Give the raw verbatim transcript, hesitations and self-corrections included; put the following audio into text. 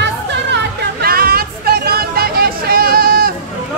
Laatste ronde is je.